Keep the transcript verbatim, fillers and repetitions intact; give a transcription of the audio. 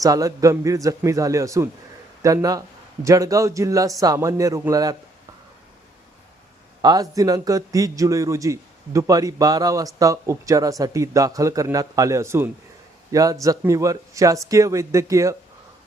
चालक गंभीर जखमी झाले असून त्यांना जळगाव जिल्हा सामान्य रुग्णालयात आज दिनांक तीस जुलै रोजी दुपारी बारा वाजता उपचारासाठी दाखल करण्यात आले असून या जखमीवर शासकीय वैद्यकीय.